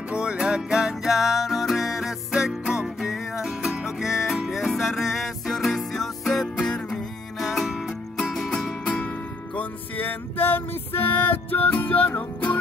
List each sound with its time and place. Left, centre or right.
0.1 s music: centre
8.5 s music: centre
9.6 s music: left